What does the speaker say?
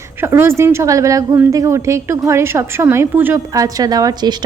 রোজ দিন সকালবেলা ঘুম থেকে উঠে একটু ঘরে সবসময় পুজো আচরা দেওয়ার চেষ্টা।